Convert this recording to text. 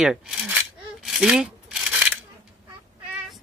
Here. See?